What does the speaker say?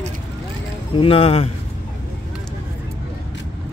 Una.